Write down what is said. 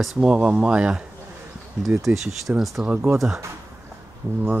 8 мая 2014 года у нас.